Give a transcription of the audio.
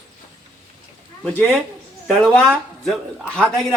म्हणजे तळवा हात आहे की नाही?